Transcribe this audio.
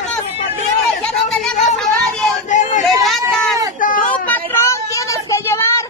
Libres, ya no tenemos a nadie. De ratas. Tú, patrón, tienes que llevar.